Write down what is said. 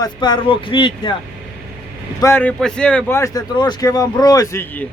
21 квітня. І перві посіви, бачите, трошки в амброзії.